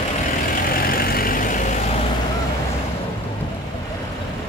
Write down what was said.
(no speech)